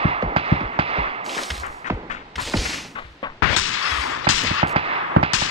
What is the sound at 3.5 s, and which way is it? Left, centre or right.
Gunshot, left.